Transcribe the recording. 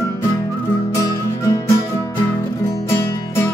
(no speech)